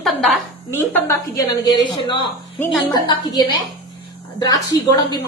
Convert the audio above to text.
ನೀನ್ ತಂದಾಕಿದ್ಯಾ ನನಗೆ ರೇಷನ್? ನೀನ್ ತಂದಾಕಿದ್ಯೇನೆ? ದ್ರಾಕ್ಷಿ ಗೋಡಂಬಿ.